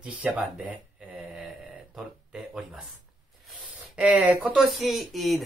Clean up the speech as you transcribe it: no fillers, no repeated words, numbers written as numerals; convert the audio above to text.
実写版で、撮っております。今年。